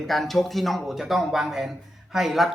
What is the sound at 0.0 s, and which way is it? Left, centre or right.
A man's voice, centre.